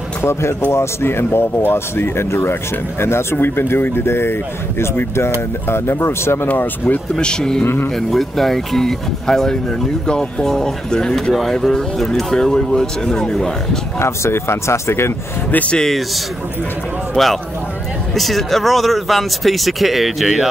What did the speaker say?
Clubhead velocity and ball velocity and direction. And that's what we've been doing today, is we've done a number of seminars with the machine and with Nike, highlighting their new golf ball, their new driver, their new fairway woods, and their new irons. Absolutely fantastic. And this is, well, this is a rather advanced piece of kit here, Gene.